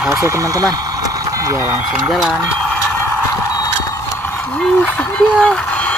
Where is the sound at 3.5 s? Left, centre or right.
Centre.